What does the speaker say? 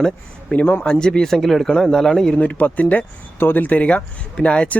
Minimum 5 പീസെങ്കിലും എടുക്കണം, എന്നാലാണ് 210-ന്റെ തോതിൽ തരിക. പിന്നെ അയച്ച്.